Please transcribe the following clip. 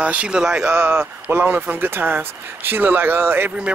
She look like Willona from Good Times. She look like every member.